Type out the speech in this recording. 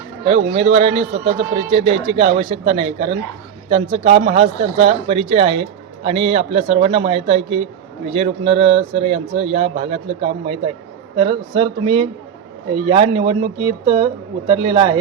तर उमेदवारांनी स्वतःचा परिचय द्यायची काही आवश्यकता नाही, कारण त्यांचं काम हाच त्यांचा परिचय आहे आणि आपल्या सर्वांना माहीत आहे की विजय रुपनर सर यांचं या भागातलं काम माहीत आहे. तर सर, तुम्ही या निवडणुकीत उतरलेला आहे.